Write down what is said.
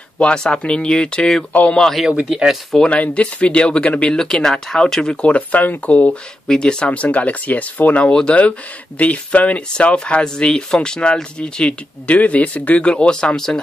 What's happening YouTube? Omar here with the S4. Now in this video we're going to be looking at how to record a phone call with your Samsung Galaxy S4. Now although the phone itself has the functionality to do this, Google or Samsung